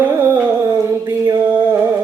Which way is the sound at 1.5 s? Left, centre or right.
Right.